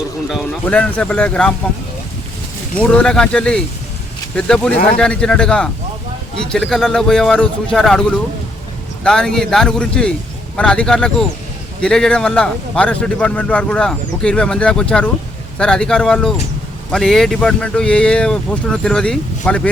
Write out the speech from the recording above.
కోరుకుంటా ఉన్నాం. పుల్లనరసపల్లె గ్రామం 3 రోజుల కాంచెల్లి పెద్ద పులి సంచరించినట్టుగా ఈ చిలకలలో పోయేవారు చూశారు అడుగులు. దాని గురించి మన అధికారులకు తెలియజేయడం వల్ల ఫారెస్ట్ డిపార్ట్మెంట్ వారు కూడా ఒక 20 మంది దాకా వచ్చారు. సరే, అధికారు వాళ్ళు ఏ ఏ డిపార్ట్మెంటు ఏ ఏ పోస్టును తెలియదు, వాళ్ళ పేరు.